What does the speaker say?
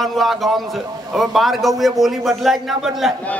આ ગામ છે. હવે બાર ગૌ એ બોલી બદલાય કે ના બદલાય?